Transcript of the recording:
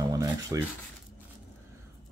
One actually.